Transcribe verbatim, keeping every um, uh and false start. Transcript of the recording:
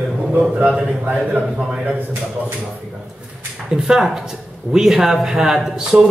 Del mundo traten a Israel de la misma manera que se trató a Sudáfrica. In fact, we have had so